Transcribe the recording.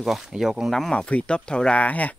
Còn do con nấm mà Phytophthora ha.